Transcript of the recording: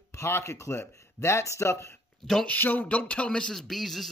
Pocket clip. That stuff, don't tell Mrs. Bees this